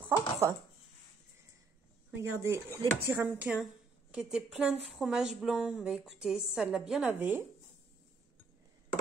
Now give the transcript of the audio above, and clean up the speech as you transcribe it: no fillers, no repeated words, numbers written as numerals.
Propre. Regardez les petits ramequins qui étaient pleins de fromage blanc. Mais écoutez, ça l'a bien lavé.